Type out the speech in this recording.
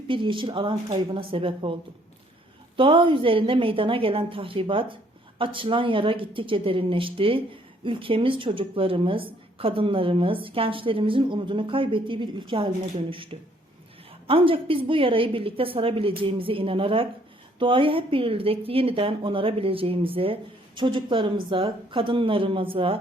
Bir yeşil alan kaybına sebep oldu. Doğa üzerinde meydana gelen tahribat, açılan yara gittikçe derinleşti. Ülkemiz çocuklarımız, kadınlarımız, gençlerimizin umudunu kaybettiği bir ülke haline dönüştü. Ancak biz bu yarayı birlikte sarabileceğimize inanarak doğayı hep birlikte yeniden onarabileceğimize, çocuklarımıza, kadınlarımıza,